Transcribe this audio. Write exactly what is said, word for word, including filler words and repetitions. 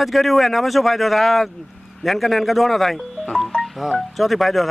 જ કર્યું હોય એનામાં શું ફાયદો થાય? નેનકા નેનકા દોણા થાય. હા, ચોથી ફાયદો.